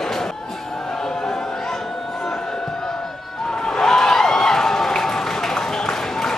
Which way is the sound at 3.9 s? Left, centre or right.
Centre.